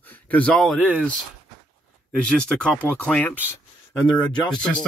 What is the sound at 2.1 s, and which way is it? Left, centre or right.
Speech, centre.